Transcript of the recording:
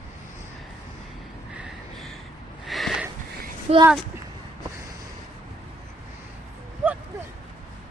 Ulan. What the?